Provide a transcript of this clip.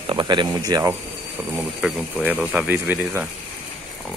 Tabacaria Mundial. Todo mundo perguntou ela outra vez, beleza?